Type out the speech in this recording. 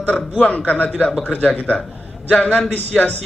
Terbuang karena tidak bekerja kita. Jangan disia-siakan.